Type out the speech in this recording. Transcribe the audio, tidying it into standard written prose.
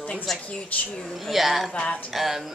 Things like YouTube and all that.